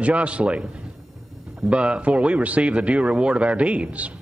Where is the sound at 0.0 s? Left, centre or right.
Right.